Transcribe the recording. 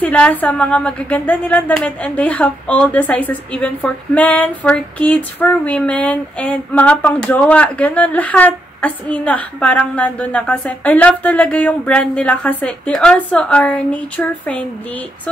Sila sa mga magaganda nilang damit and they have all the sizes, even for men, for kids, for women, and mga pangjowa, ganun lahat. As in, parang nandun na kasi I love talaga yung brand nila kasi they also are nature friendly. So,